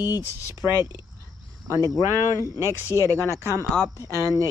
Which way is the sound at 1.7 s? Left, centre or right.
Right.